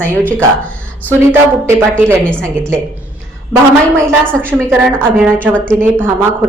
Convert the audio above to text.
संयोजिका सुनीता बुट्टे पाटील यांनी सांगितले. भामाई महिला सक्षमीकरण अभियानाच्या वतीने भामा.